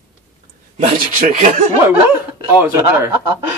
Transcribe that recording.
Magic trick. Wait, what? Oh, it's right there.